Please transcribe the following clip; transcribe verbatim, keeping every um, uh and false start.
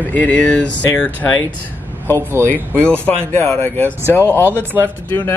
It is airtight. Hopefully. We will find out, I guess. So all that's left to do now